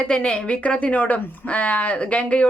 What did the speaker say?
തന്നെ വിക്രത്തിനോടും ഗംഗയോടും.